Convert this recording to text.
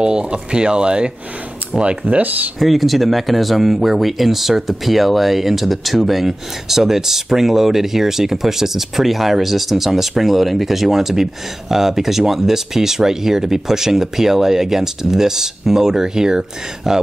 Of PLA like this. Here you can see the mechanism where we insert the PLA into the tubing so that it's spring-loaded here, so you can push this. It's pretty high resistance on the spring loading because you want it to be because you want this piece right here to be pushing the PLA against this motor here.